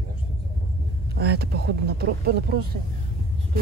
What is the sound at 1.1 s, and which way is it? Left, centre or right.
Speech, right.